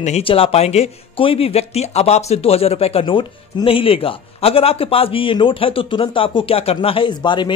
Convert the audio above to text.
नहीं चला पाएंगे। कोई भी व्यक्ति अब आपसे 2000 रुपए का नोट नहीं लेगा। अगर आपके पास भी ये नोट है तो तुरंत आपको क्या करना है इस बारे में।